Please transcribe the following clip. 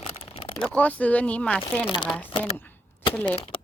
แล้วก็ซื้ออันนี้มาเส้นนะคะ เส้นเส้นเล็ก